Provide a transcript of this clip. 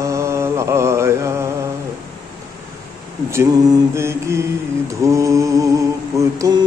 लाया, जिंदगी धूप तुम।